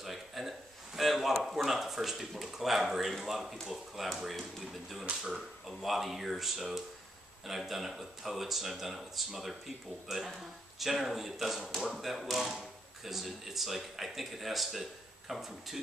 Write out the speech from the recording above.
Like, and a lot of, we're not the first people to collaborate, and a lot of people have collaborated. We've been doing it for a lot of years, so, and I've done it with poets and I've done it with some other people, but generally it doesn't work that well because it's like, I think it has to come from two.